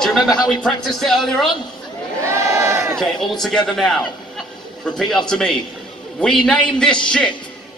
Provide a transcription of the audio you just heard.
Do you remember how we practiced it earlier on? Yeah. Okay, all together now. Repeat after me. We name this ship.